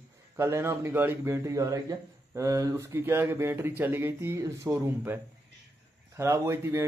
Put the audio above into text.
कल है ना अपनी गाड़ी की बैटरी आ रही है, उसकी क्या है कि बैटरी चली गई थी शोरूम पे, खराब हुई थी।